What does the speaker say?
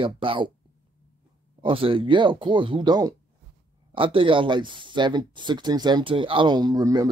About? I said, yeah, of course. Who don't? I think I was like 16, 17. I don't remember.